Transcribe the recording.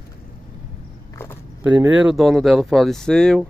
Primeiro o dono dela faleceu.